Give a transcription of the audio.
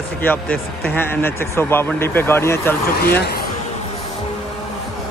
जैसे कि आप देख सकते हैं NH 152D पे गाड़ियां चल चुकी हैं।